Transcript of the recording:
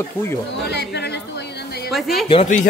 Tuyo. No, pero le estuvo ayudando ayer. Pues sí. Yo no estoy diciendo.